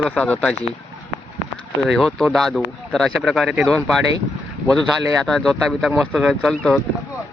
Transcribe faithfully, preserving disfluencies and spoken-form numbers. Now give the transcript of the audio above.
असा जोताची. तर हो तो दादू. तर अशा प्रकारे ते दोन पाडे वधू झाले. आता जोता बिताक मस्त चलतात.